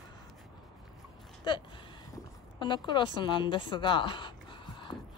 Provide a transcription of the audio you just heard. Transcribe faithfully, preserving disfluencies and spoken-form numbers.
で、このクロスなんですが。